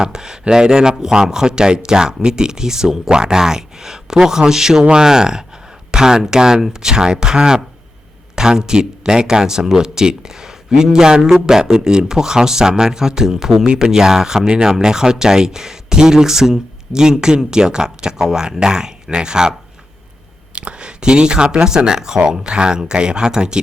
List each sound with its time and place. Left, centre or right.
0.0 s speech: centre
20.6 s speech: right